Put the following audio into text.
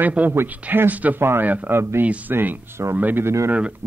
Which testifieth of these things, or maybe the New